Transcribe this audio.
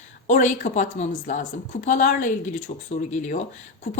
Orayı kapatmamız lazım. Kupalarla ilgili çok soru geliyor. Kupa